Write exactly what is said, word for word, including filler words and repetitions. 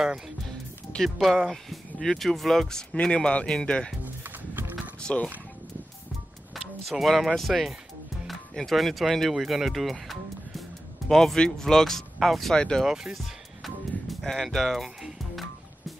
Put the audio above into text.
And keep uh, YouTube vlogs minimal in there. So, so what am I saying? In twenty twenty, we're gonna do more vlogs outside the office, and um,